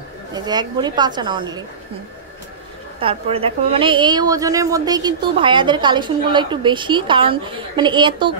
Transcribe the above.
এই যে 1 ভরি 5 আনা অনলি। তারপরে দেখাবো, মানে এই ওজনের মধ্যেই কিন্তু ভাইয়াদের কালেকশনগুলো একটু বেশি, কারণ মানে এত